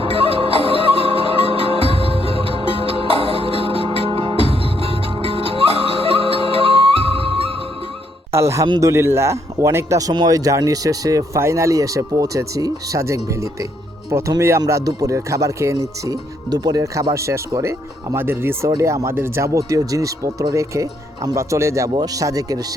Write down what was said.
আলহামদুলিল্লাহ, অনেকটা সময় জার্নি শেষে ফাইনালি এসে পৌঁছেছি সাজেক ভ্যালিতে। প্রথমেই আমরা দুপুরের খাবার খেয়ে নিচ্ছি। দুপুরের খাবার শেষ করে আমাদের রিসোর্টে আমাদের যাবতীয় জিনিসপত্র রেখে আমরা চলে যাব সাজেকের।